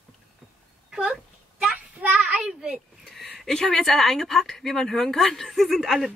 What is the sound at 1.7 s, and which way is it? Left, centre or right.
Speech, right.